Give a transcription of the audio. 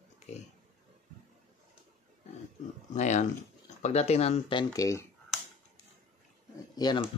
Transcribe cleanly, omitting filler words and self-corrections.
Okay. Ngayon, pagdating ng 10K, yan ang